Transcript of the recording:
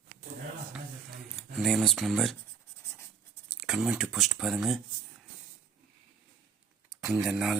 இந்த MS member community post பாருங்கள். இந்த நாள்.